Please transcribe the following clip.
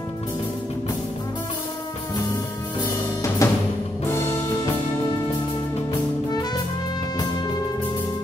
(no speech)